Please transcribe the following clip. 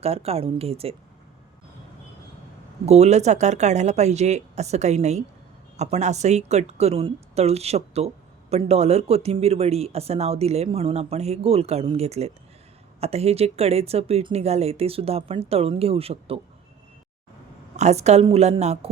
आकार काढून घ्यायचे. गोलच आकार काढायला पाहिजे असं काही नाही, आपण असंही कट करून तळूच शकतो, पण डॉलर कोथिंबीर वडी असं नाव दिलं आहे म्हणून आपण हे गोल काढून घेतलेत. आता हे जे कडेचं पीठ निघालं आहे ते सुद्धा आपण तळून घेऊ शकतो. आजकाल मुलांना खूप